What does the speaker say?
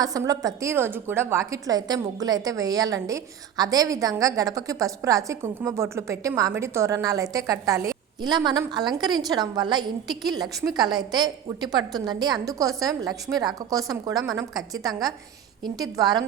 మాసంలో ప్రతిరోజు కూడా వాకిట్లో అయితే ముగ్గులు అయితే వేయాలండి. అదేవిధంగా గడపకి పసుపు రాసి కుంకుమ బొట్లు పెట్టి మామిడి తోరణాలు అయితే కట్టాలి. ఇలా మనం అలంకరించడం వల్ల ఇంటికి లక్ష్మి కళ అయితే ఉట్టిపడుతుందండి. అందుకోసం లక్ష్మి రాక కోసం కూడా మనం ఖచ్చితంగా ఇంటి ద్వారం.